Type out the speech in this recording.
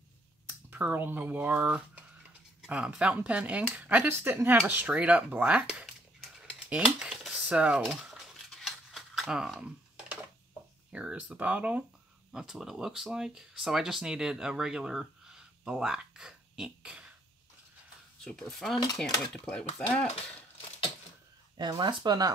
Perle Noire fountain pen ink. I just didn't have a straight up black ink, so here is the bottle. That's what it looks like. So I just needed a regular black ink. Super fun. Can't wait to play with that. And last but not